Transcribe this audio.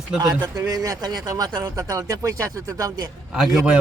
असलं तर. आता तुम्ही नेता नेता म्हातारा होता, त्याला ते पैसे असले तर जाऊ दे. अगं बाय.